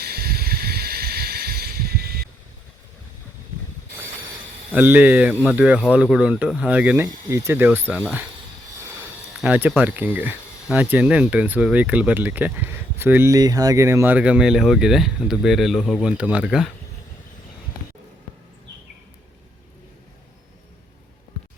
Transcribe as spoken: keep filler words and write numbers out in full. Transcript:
ಅಲ್ಲಿ ಮದುವೆ ಹಾಲ್ ಕೂಡ ಉಂಟು. ಹಾಗೆಯೇ ಈಚೆ ದೇವಸ್ಥಾನ, ಆಚೆ ಪಾರ್ಕಿಂಗ್, ಆಚೆಯಿಂದ ಎಂಟ್ರೆನ್ಸ್ ವೆಹಿಕಲ್ ಬರಲಿಕ್ಕೆ. ಸೊ ಇಲ್ಲಿ ಹಾಗೆಯೇ ಮಾರ್ಗ ಮೇಲೆ ಹೋಗಿದೆ, ಅದು ಬೇರೆ ಎಲ್ಲೋ ಹೋಗುವಂಥ ಮಾರ್ಗ.